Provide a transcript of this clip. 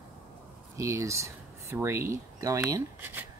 Here's 3 going in.